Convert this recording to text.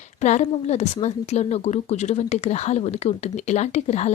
ప్రారంభంలో దశమంలో ఉన్న గురు, కుజుడు వంటి గ్రహాల ఉనికి ఉంటుంది. ఇలాంటి గ్రహాల